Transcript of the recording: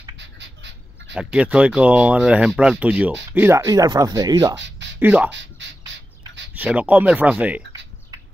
Aquí estoy con el ejemplar tuyo. Mira, mira el francés, mira, mira. Se lo come el francés.